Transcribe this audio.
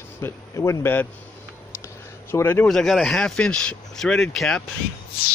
But it wasn't bad. So what I did was I got a half-inch threaded cap.